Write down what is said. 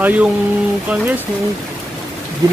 Yung guys, yung